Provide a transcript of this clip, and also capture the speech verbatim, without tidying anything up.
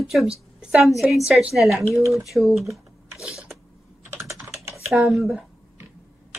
YouTube thumbnail. So, yung search na lang, YouTube thumb.